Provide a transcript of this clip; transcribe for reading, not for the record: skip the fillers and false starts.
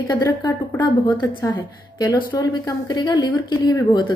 एक अदरक का टुकड़ा बहुत अच्छा है, कोलेस्ट्रॉल भी कम करेगा, लीवर के लिए भी बहुत।